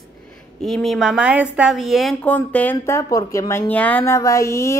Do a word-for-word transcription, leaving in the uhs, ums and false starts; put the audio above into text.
Y mi mamá está bien contenta porque mañana va a ir.